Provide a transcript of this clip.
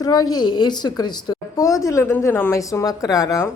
கர்த்தராகிய இயேசு கிறிஸ்து எப்போதிலிருந்து நம்மை சுமக்கிறாராம்?